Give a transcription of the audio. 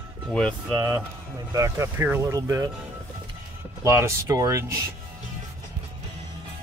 With, let me back up here a little bit, a lot of storage.